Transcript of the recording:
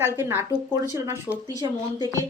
কালকে নাটক করেছিল না সত্যি সে মন থেকে।